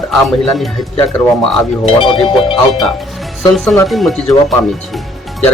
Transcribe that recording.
આ મહિલાની હત્યા કરવામાં આવી હોવાનો રિપોર્ટ આવતા સનસનાટી મચી જવા પામી છે. ત્યારે.